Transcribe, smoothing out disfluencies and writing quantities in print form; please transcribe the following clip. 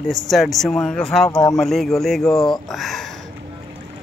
Discharge yung mga kasama, maligo-ligo.